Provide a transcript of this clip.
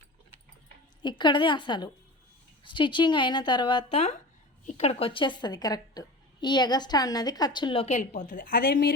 ఇక్కడది అసలు స్టిచ్చింగ్ అయిన తర్వాత ఇక్కడికి వచ్చేస్తుంది కరెక్ట్. ఈ ఎగస్ట్రా అన్నది ఖర్చుల్లోకి వెళ్ళిపోతుంది. అదే మీరు.